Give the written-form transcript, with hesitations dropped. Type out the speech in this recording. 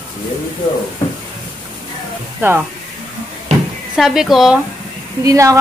Here we go. So, sabi ko, hindi na ako.